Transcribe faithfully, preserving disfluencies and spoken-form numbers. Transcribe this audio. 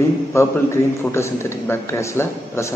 Purple green photosynthetic பாக்டீரியாஸில் present.